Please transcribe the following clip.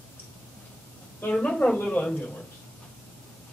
Now remember how little endian works.